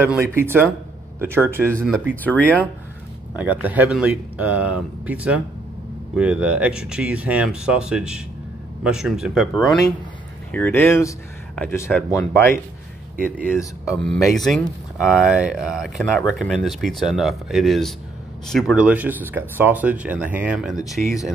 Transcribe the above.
Heavenly Pizza. The church is in the pizzeria. I got the Heavenly Pizza with extra cheese, ham, sausage, mushrooms, and pepperoni. Here it is. I just had one bite. It is amazing. I cannot recommend this pizza enough. It is super delicious. It's got sausage and the ham and the cheese, and